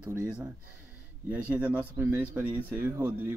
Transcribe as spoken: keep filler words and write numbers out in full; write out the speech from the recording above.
Natureza. E a gente, a nossa primeira experiência, eu e o Rodrigo.